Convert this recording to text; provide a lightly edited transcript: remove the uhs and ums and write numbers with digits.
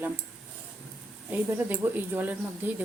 এইবারে দেবো এই জলের মধ্যেই।